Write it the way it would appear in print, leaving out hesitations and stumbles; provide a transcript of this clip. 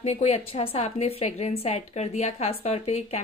में कोई अच्छा सा आपने फ्रेग्रेंस ऐड कर दिया, खासतौर पे।